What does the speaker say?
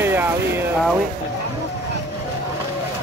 Awi. Awi.